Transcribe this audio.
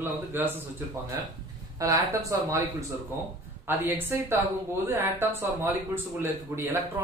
வந்து கேசஸ் வச்சிருப்பாங்க. அதுல atoms R molecules இருக்கும். அது எக்ஸைட் ஆகும்போது ஆட்டம்ஸ் ஆர் மாலிகூல்ஸுக்குள்ள இருக்கக்கூடிய எலக்ட்ரான்.